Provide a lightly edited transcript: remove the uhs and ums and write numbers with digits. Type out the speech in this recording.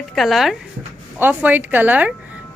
Colour, off white colour.